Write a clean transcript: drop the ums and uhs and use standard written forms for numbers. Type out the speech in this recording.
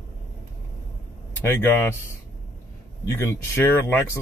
Hey guys, you can share, like,